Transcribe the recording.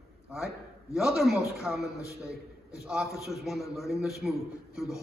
All right? The other most common mistake is officers, when they're learning this move, through the